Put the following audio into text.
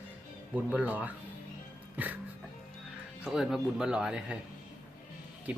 บุญบ่หลอ เขาเอิ้นว่าบุญบ่หลอเด้เฮ้ย กิน